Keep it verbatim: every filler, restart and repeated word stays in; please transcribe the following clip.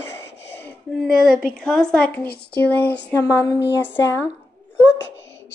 No, because I can do is the mommy sound. Look.